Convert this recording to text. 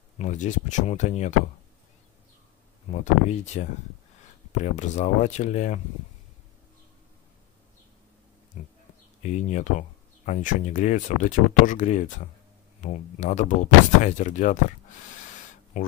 Но здесь почему-то нету. Вот видите, преобразователи. И нету. Они что, не греются? Вот эти вот тоже греются. Ну, надо было поставить радиатор.